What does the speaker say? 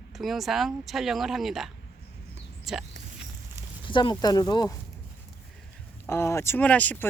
동영상 촬영을 합니다. 자, 부산목단으로 주문하실 분.